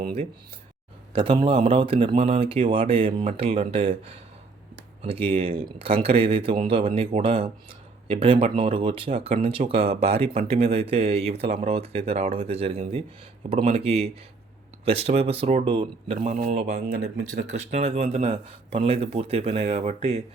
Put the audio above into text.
ఉంది. గతంలో అమరావతి నిర్మాణానికి వాడే మెటల్ అంటే మనకి కంకర ఏదైతే ఉందో అవన్నీ కూడా ఇబ్రహీంపట్నం వరకు వచ్చి అక్కడి నుంచి ఒక భారీ పంటి మీద అయితే యువతల అమరావతికి అయితే రావడం అయితే జరిగింది. ఇప్పుడు మనకి west bypass road నిర్మాణంలో భాగంగా నిర్మించిన కృష్ణానది వంతెన పనులు అయితే పూర్తి అయిపోయినాయి కాబట్టి.